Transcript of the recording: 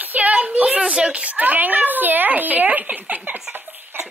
Of een zo strengetje hier.